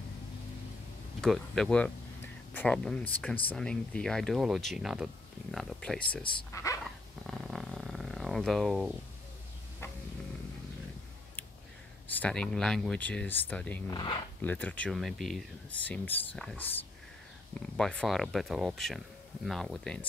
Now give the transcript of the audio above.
Good. There were problems concerning the ideology in other places. Although studying languages, studying literature maybe seems as by far a better option nowadays.